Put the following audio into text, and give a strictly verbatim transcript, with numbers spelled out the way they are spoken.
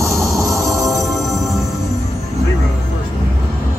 Zero, first one.